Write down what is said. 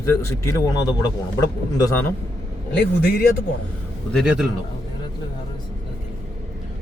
സിറ്റിയിൽ പോകണോ അതോ ഇവിടെ പോകണോ? ഇവിടെ ഉണ്ടോ സാധനം? അല്ലെങ്കിൽ ഹുദൈരിയാത്ത് പോകണം. ഹുദൈരിയത്തിലുണ്ടോ? വേറെ.